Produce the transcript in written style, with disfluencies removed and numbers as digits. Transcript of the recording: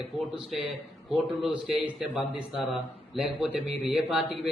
కోర్టులు స్టే ఇస్తే బంధిస్తారా, లేకపోతే మీరు ఏ పార్టీకి?